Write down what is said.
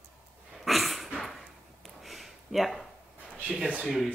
Yeah. She gets serious.